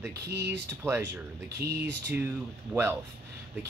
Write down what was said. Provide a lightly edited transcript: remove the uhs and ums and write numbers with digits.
The keys to pleasure, the keys to wealth, the